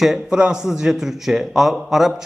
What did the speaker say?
Fransızca Türkçe, Arapça.